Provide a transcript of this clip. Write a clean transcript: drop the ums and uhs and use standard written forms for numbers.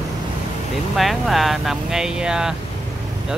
Điểm bán là nằm ngay chỗ.